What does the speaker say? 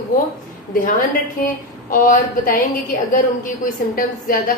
वो ध्यान रखें और बताएंगे कि अगर उनकी कोई सिम्टम्स ज़्यादा।